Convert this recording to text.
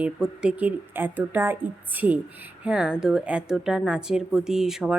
প্রত্যেকের এতটা ইচ্ছে, হ্যাঁ, তো এতটা নাচের প্রতি সবার।